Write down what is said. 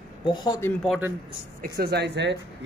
बहुत important exercise है।